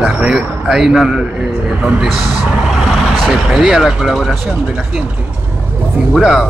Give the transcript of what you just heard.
Hay una donde se pedía la colaboración de la gente, figuraba.